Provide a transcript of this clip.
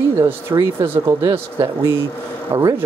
Those three physical discs that we originally.